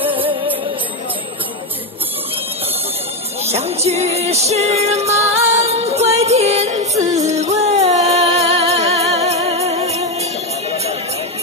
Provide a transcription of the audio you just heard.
相聚时满怀甜滋味。